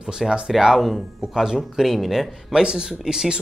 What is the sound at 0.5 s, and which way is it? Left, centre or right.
Speech, centre.